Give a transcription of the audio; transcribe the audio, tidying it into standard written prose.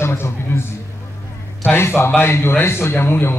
Chama cha Mapinduzi Taifa, ambaye ndio rais wa Jamhuri ya